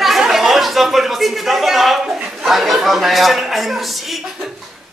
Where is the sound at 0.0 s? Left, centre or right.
Centre.